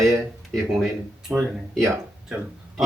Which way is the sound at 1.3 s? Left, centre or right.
Centre.